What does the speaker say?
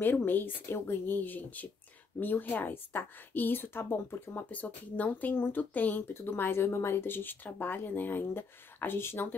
Primeiro mês eu ganhei, gente, R$ 1.000, tá? E isso tá bom, porque uma pessoa que não tem muito tempo e tudo mais, eu e meu marido, a gente trabalha, né, ainda, a gente não tem.